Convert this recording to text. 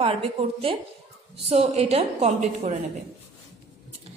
পারবে করতে, সো এটা কমপ্লিট করে নেবে।